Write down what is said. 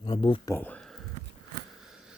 Або впав.